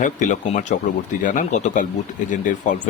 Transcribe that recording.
তিলক কুমার চক্রবর্তী জানান, গতকাল বুথ এজেন্টের ফর্ম।